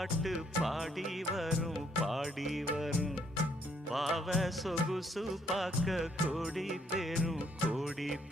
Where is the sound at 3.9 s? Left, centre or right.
Centre.